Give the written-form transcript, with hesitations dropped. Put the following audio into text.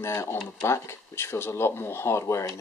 There on the back, which feels a lot more hard wearing.